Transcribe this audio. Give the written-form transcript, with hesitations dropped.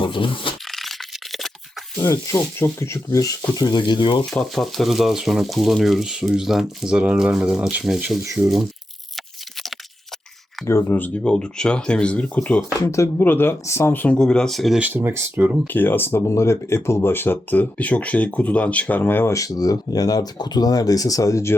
Aldım. Evet, çok çok küçük bir kutuyla geliyor. Pat patları daha sonra kullanıyoruz. O yüzden zarar vermeden açmaya çalışıyorum. Gördüğünüz gibi oldukça temiz bir kutu. Şimdi tabii burada Samsung'u biraz eleştirmek istiyorum ki aslında bunları hep Apple başlattı. Birçok şeyi kutudan çıkarmaya başladı. Yani artık kutuda neredeyse sadece